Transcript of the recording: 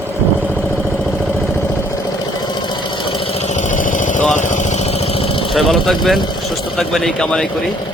তো সবাই ভালো থাকবেন, সুস্থ থাকবেন এই কামনাই করি।